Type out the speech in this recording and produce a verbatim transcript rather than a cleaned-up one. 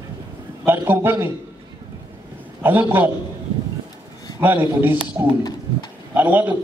But Comboni has not got money for this school. And what the